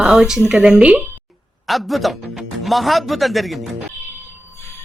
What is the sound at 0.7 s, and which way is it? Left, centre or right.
Speech, right.